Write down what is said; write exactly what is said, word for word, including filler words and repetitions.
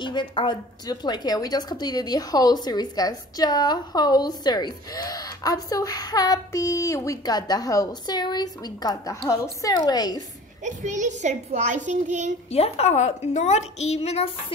Even a duplicate. We just completed the whole series, guys. The whole series. I'm so happy. We got the whole series. We got the whole series. It's really surprising thing. Yeah, not even a